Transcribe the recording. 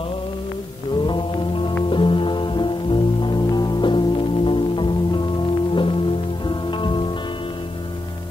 Joe.